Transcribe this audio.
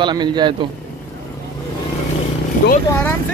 वाला मिल जाए तो। दो तो आराम से।